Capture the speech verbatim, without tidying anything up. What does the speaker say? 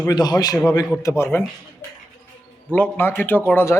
সুবিধা হয় সেভাবেই করতে পারবেন। ব্লক না কেটেও করা যায়।